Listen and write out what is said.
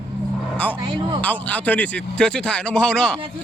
เอา ไหนลูก เอาเธอนี่สิเธอสุดท้ายเนาะหมู่เฮาเนาะ